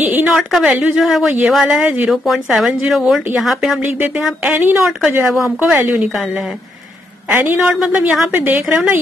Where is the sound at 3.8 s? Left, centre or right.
Right.